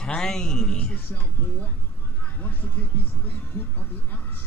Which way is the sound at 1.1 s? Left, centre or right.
Left.